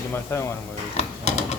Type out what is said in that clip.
여기만 사용하는 거예요. 여기.